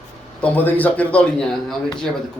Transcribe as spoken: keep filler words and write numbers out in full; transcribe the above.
Tą wodę mi zapierdoli, nie? Ja mówię, gdzie będę, kurwa,